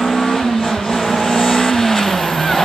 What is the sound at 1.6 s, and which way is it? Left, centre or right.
Vehicle, centre.